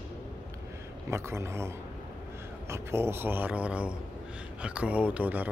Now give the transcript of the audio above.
Маконҳо, апову хоҳарорав, акоҳову додаро.